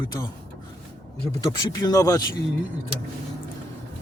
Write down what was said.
Żeby to przypilnować i ten.